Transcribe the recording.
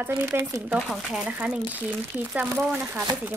จะมีเป็นสิงโตของแท้นะคะ 1 ชิ้นพีชจัมโบ้นะคะเป็นสีชม